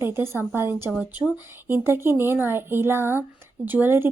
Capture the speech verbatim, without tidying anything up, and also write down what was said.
అయితే సంపాదించవచ్చు. ఇంతకీ నేను ఇలా జ్యువెలరీ.